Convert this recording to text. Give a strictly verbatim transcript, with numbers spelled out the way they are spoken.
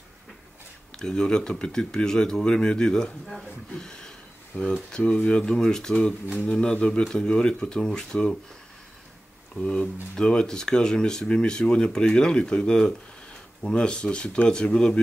Как говорят, аппетит приезжает во время еды, да? То я думаю, что не надо об этом говорить, потому что, давайте скажем, если бы мы сегодня проиграли, тогда у нас ситуация была бы.